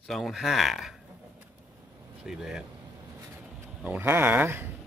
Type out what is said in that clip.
It's on high. See that? On high.